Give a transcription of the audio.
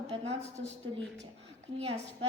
15 століття. Князь.